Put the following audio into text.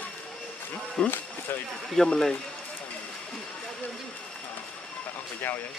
គេធ្វើអីទៀត យកមកលេង។ តែអស់ប្រយោជន៍ហើយ។